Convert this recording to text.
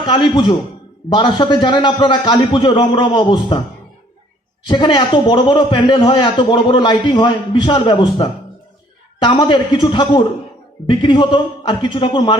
কালী পুজো, বারাসাতে জানেন আপনারা কালী পুজো রমরম অবস্থা। সেখানে এত বড় বড় প্যান্ডেল হয়, এত বড় বড় লাইটিং হয়, বিশাল ব্যবস্থা। তা আমাদের কিছু ঠাকুর বিক্রি হতো আর কিছু ঠাকুর।